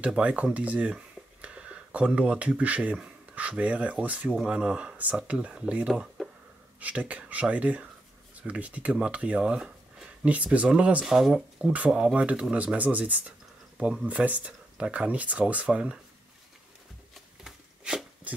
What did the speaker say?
Dabei kommt diese Condor-typische schwere Ausführung einer Sattelleder-Steckscheide. Das ist wirklich dicke Material. Nichts Besonderes, aber gut verarbeitet und das Messer sitzt bombenfest. Da kann nichts rausfallen.